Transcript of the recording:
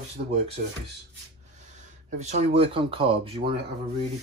To the work surface. Every time you work on carbs, you want to have a really